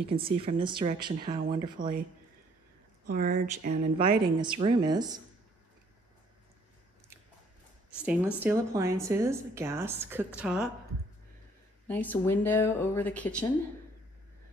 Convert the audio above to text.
You can see from this direction how wonderfully large and inviting this room is. Stainless steel appliances, gas cooktop, nice window over the kitchen.